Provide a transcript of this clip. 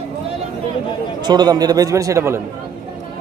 ছোট দাম যেটা বেচবেন সেটা বলেন।